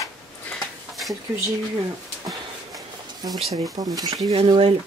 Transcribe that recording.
Celle que j'ai eue, vous le savez pas, mais je l'ai eue à Noël.